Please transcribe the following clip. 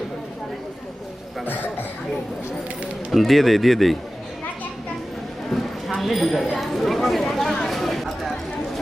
দিয়ে দেই, দিয়ে দেই।